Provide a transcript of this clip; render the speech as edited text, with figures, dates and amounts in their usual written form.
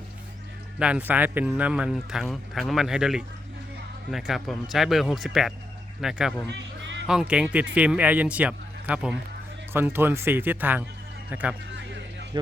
ด้านซ้ายเป็นน้ำมันถังน้ำมันไฮดรอลิก นะครับผมใช้เบอร์ 68 นะครับผมห้องเก๋งติดฟิล์มแอร์เย็นเฉียบครับผม control 4 ทิศทางนะครับ